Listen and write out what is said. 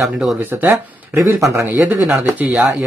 அப்படின்ற ஒரு விஷயத்த ரிவீல் பண்றாங்க. எதுக்கு நடந்துச்சு,